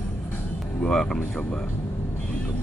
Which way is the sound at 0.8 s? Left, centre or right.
Centre.